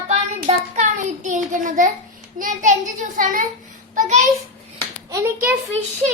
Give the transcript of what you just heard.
അപ്പൊ ഡക്കാണ് കിട്ടിയിരിക്കുന്നത്. ഇന്നത്തെ എന്റെ ജ്യൂസാണ്. അപ്പൊ ഗൈസ്, എനിക്ക് ഫിഷ്.